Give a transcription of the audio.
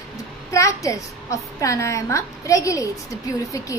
The practice of pranayama regulates the purification.